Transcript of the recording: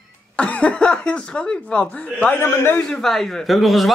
Daar schrok ik van. Bijna mijn neus in vijven. Heb ik nog een